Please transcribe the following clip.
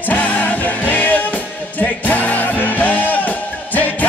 Time to live, take time to love, take